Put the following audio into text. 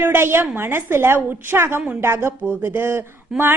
உங்களுடைய மனசுல உற்சாகம் உண்டாக போகுது.